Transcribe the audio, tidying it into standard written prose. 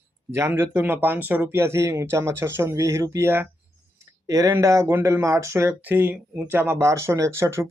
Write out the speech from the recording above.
જામજોધપુરમાં 500 રૂપિયાથી ઊંચામાં 620 રૂપિયા. એરંડા ગોંડલમાં 801થી ઊંચામાં 1261 રૂપિયા.